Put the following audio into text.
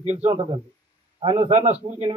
తెలిసి ఉంటుందండి. ఆయన ఒకసారి నా స్కూల్కి.